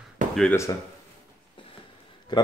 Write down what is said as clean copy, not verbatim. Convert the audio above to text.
Dívejte se.